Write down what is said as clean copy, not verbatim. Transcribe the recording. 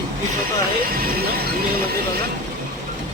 मी स्वतः आहे पूर्ण व्हिडिओमध्ये बघा.